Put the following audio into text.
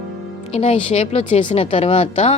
ఇలా ఈ షేప్లో చేసిన తర్వాత.